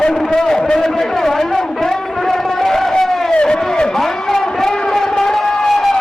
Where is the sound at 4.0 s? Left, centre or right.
Centre.